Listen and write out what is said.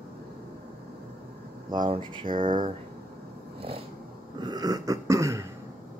Lounge chair.